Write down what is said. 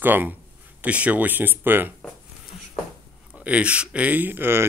Cam 1080p HA.